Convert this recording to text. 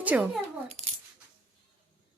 চো।